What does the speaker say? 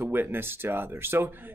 witness to others. So